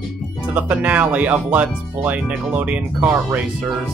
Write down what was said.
to the finale of Let's Play Nickelodeon Kart Racers.